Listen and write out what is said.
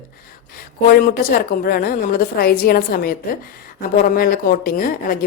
കോഴിമുട്ട ചേർക്കുമ്പോഴാണ് നമ്മളിത് ഫ്രൈ ചെയ്യണ സമയത്ത് ആ പുറമേയുള്ള കോട്ടിങ് ഇളകി.